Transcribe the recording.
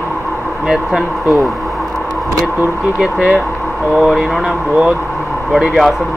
मेथन to. ये तुर्की के थे और इन्होंने बहुत बड़ी रियासत।